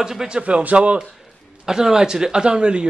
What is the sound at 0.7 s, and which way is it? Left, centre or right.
Speech, right.